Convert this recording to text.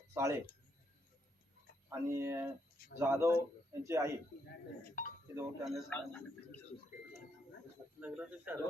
साळे आणि जाधव यांची आई, हे दोघं.